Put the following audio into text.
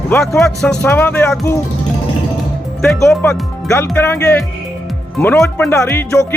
وکھ وکھ سنستھاواں دے آگو تے گوبھگت۔ گل کراں گے منوج بھنڈاری، جو کہ